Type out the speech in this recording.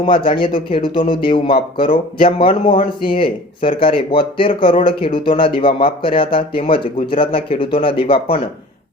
જાણીએ તો ખેડૂતોનું દેવું માફ કરો. જ્યાં મનમોહન સિંહે સરકારે 72 કરોડ ખેડૂતોના દેવા માફ કર્યા હતા, તેમજ ગુજરાતના ખેડૂતોના દેવા પણ.